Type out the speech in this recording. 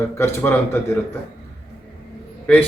ಖರ್ಚು ಬರೋವಂಥದ್ದು ಇರುತ್ತೆ.